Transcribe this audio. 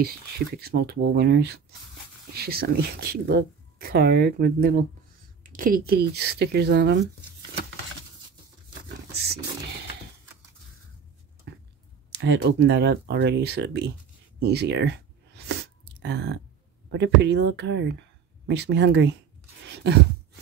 She picks multiple winners. She sent me a cute little card with little kitty kitty stickers on them. Let's see. I had opened that up already, so it'd be easier. What a pretty little card. Makes me hungry.